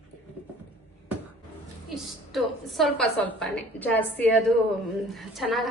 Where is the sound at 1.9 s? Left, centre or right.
Centre.